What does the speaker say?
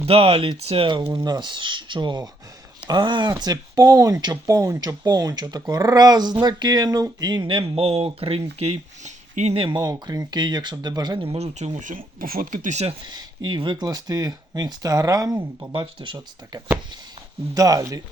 Далі це у нас що? А, це пончо, пончо, пончо. Тако раз накинув і не мокренький. І не мокренький. Якщо буде бажання, можу в цьому всьому пофоткатися і викласти в інстаграм. Побачите, що це таке. Далі.